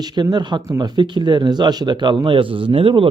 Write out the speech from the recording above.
Değişkenler hakkında fikirlerinizi aşağıdaki alana yazınız. Neler olabilir?